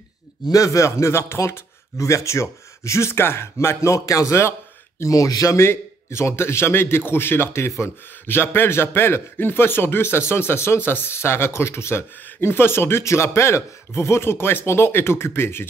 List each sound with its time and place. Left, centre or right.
0.5 s speech: left
5.1 s speech: left
5.6 s a man's voice: left